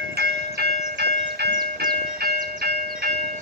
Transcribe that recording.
(no speech)